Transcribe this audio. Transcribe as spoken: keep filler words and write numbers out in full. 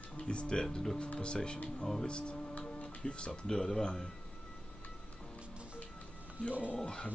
He's dead. Look for possession. Ja, visst. Hyfsat död, det var han ju. Ja, jag.